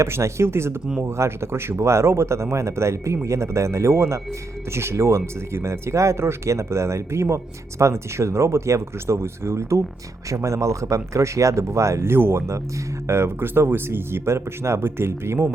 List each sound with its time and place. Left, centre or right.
0.0 s speech: right